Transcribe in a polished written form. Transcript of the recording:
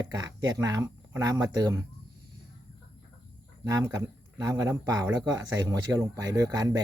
กากแยกน้ำเอาน้ำมาเติม น้ำกับน้ำเปล่าแล้วก็ใส่หัวเชื้อลงไปโดยการแบ่ง